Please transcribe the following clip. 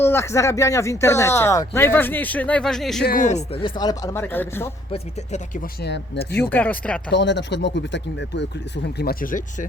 Zarabiania w internecie. Tak, Najważniejszy guru. Jestem, ale Marek, ale wiesz co? Powiedz mi, te takie właśnie, jak to się Juka nazywa? rostrata. To one na przykład mogłyby w takim suchym klimacie żyć, czy?